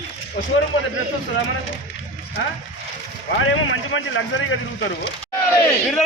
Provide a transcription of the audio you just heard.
ఓ showroom పోతే dress వస్తుందా మనకు? ఆ? వాడేమో మంచి మంచి లగ్జరీగా తిరుగుతారు. విడుదల.